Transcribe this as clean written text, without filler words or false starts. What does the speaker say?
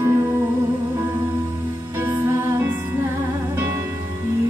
Det fastnar.